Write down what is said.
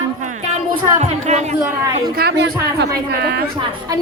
การบูชาแผ่นดวงคืออะไร บูชาทำไมทำไมต้องบูชาอัน